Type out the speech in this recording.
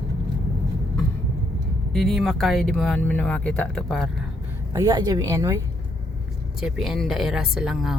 Dini makai di menua kita tu par. Ayak JPN woi. JPN daerah Selangau.